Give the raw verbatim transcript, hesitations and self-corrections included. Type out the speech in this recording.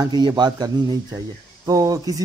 कि ये बात करनी नहीं चाहिए। तो किसी।